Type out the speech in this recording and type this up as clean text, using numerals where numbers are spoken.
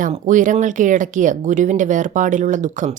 ഉയരങ്ങൾ കീഴടക്കിയ ഗുരുവിന്റെ വേർപാടിലുള്ള ദുഃഖം.